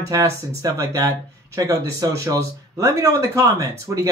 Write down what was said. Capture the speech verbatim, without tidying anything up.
Contests and stuff like that. Check out the socials. Let me know in the comments. What do you guys